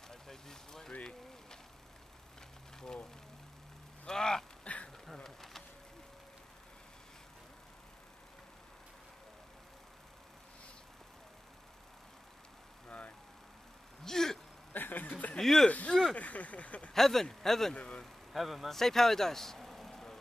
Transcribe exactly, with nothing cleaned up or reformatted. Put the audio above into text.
I take these away. Three. Four. Ah! Nine. Yeah! Yeah! Yeah! Heaven, heaven. Eleven. Heaven, man. Say paradise.